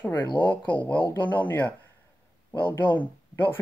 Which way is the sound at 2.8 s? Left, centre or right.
Left.